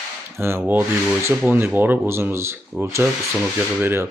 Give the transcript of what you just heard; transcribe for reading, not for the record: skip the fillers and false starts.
Vodiy bo'yicha полный borib o'zimiz o'lchab, установка qilib beryapmiz.